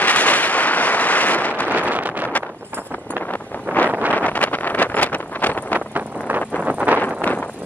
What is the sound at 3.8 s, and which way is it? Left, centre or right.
Wind noise, left.